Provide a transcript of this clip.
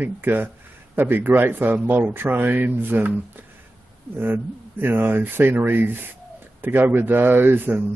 Think that'd be great for model trains and you know, sceneries to go with those, and.